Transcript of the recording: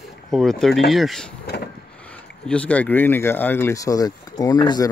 Over 30 years. It just got green and got ugly, so the owners, they